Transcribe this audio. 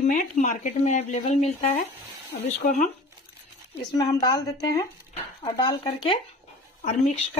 Market में available मिलता है। अब इसको हम इसमें हम डाल देते हैं और डाल करके और मिक्स।